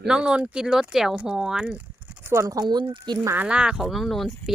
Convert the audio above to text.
น้องนนท์กินรสแจ่วฮ้อน ส่วนของวุ้นกินหมาล่าของน้องนนท์